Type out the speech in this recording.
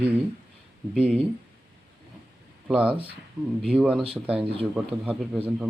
V be plus V ওয়ানের সাথে ING যোগ, অর্থাৎ ভার্বের প্রেজেন্ট ফর্ম।